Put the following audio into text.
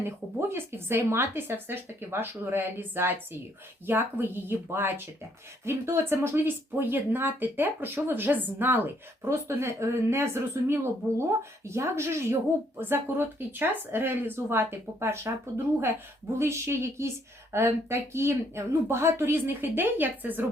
Обов'язків займатися все ж таки вашою реалізацією, як ви її бачите. Крім того, це можливість поєднати те, про що ви вже знали. Просто не зрозуміло було, як же ж його за короткий час реалізувати, по-перше, а по-друге, були ще якісь такі, ну, багато різних ідей, як це зробити.